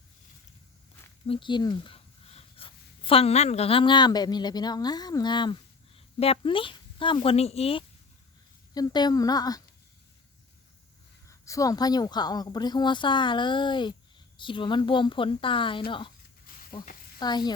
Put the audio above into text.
ไม่กิน ฝั่งนั่นก็งามๆแบบนี้เลยพี่น้องงามงาม แบบนี้งามกว่านี้อีก จนเต็มเนาะ ช่วงพายุเขาก็บ่ได้หัวซ่าเลย คิดว่ามันบวมผลตายเนาะ โอ้ตายเหี่ยว